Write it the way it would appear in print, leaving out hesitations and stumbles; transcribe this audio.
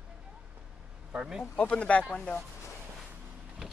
Pardon me? Open the back window.